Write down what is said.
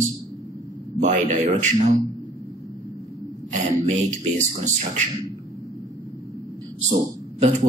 Bidirectional, and make base construction. So that